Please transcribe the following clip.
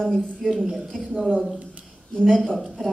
W firmie technologii i metod pracy.